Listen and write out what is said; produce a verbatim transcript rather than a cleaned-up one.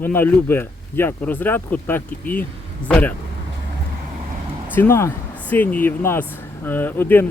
Вона любить як розрядку, так і зарядку. Ціна синьої в нас один.